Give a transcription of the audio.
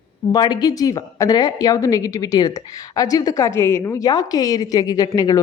ಬಾಡಿಗೆ ಜೀವ ಅಂದರೆ ಯಾವುದು ನೆಗೆಟಿವಿಟಿ ಇರುತ್ತೆ, ಆ ಜೀವದ ಕಾರ್ಯ ಏನು, ಯಾಕೆ ಈ ರೀತಿಯಾಗಿ ಘಟನೆಗಳು.